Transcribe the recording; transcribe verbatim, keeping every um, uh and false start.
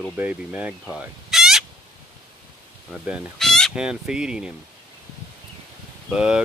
Little baby magpie. I've been hand feeding him bugs.